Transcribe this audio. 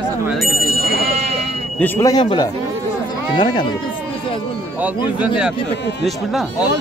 Nechi pul ekan bular? Kimdan ekan bu? 600 dan deyapti. Nechi puldan?